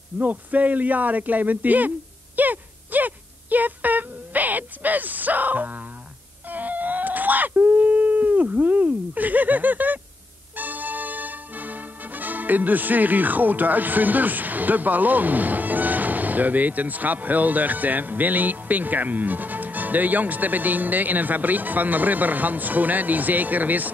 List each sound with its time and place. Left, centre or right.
0.2 s speech: right
6.5 s screaming: right
10.5 s music: right